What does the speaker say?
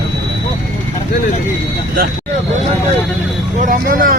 రమ్మన్నా.